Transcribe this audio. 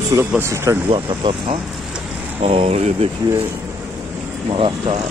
खूबसूरत bus stand हुआ करता था। और ये देखिए महाराष्ट्र।